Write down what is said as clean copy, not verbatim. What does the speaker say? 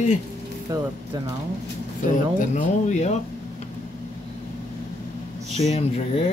Philip Deneau. Philip Deneau, yep. Sam Giguere.